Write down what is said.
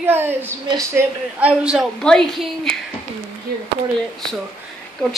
You guys missed it. I was out biking and he recorded it, so go.